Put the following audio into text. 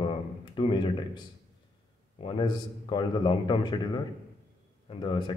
two major types. One is called the long-term scheduler and the second